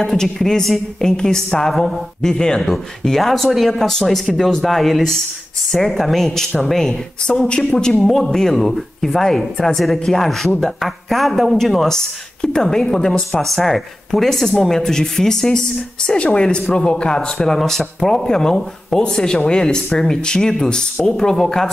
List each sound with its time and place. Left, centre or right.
0.0 s speech: centre
17.4 s speech: centre